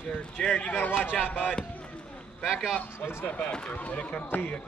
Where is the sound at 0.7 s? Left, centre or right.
Left.